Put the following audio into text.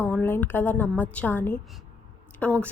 Online కదా నమ్మచ్చా అని.